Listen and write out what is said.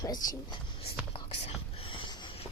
Lecimy z tym koksem.